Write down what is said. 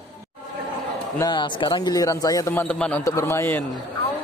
Nah, sekarang giliran saya teman-teman untuk bermain.